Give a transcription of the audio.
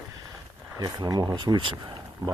Як намога швидше.